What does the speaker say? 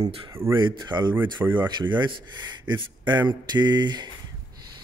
Read, I'll read for you actually, guys. It's MT.